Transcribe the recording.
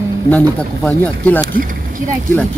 Na nitakufanyia kila kitu. Kila.